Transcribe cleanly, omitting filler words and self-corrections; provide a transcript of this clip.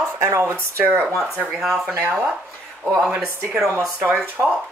And I would stir it once every half an hour, or I'm going to stick it on my stove top.